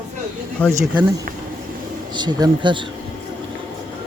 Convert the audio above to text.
হয় যেখানে, সেখানকার।